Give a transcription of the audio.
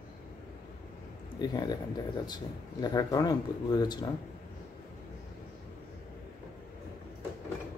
এখানে দেখেন দেখা যাচ্ছে, লেখার কারণে বোঝা যাচ্ছে না।